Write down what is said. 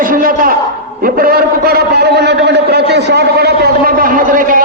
జత ఇప్పటి వరకు కూడా పాల్గొన్నటువంటి ప్రతి చోట కూడా ప్రథమ బహుమతిని.